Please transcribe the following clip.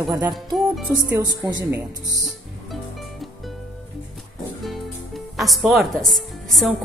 Guardar todos os teus condimentos. As portas são